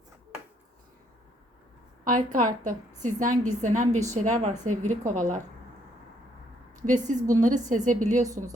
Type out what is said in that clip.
Ay kartı. Sizden gizlenen bir şeyler var sevgili kovalar. Ve siz bunları sezebiliyorsunuz.